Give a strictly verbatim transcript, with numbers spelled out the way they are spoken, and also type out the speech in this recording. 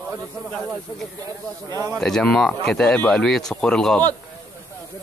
تجمع كتائب وألوية صقور الغاب.